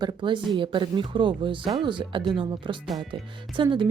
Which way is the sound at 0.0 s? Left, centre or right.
Right.